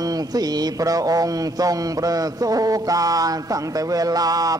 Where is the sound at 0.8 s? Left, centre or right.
Right.